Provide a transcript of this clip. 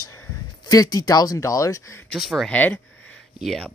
$50,000 just for a head? Yeah.